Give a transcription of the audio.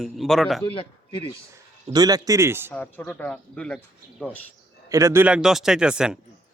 বড়টা? 2,30,000। 2,30,000। আর ছোটটা 2,10,000। এটা 2,10,000 চাইতেছেন।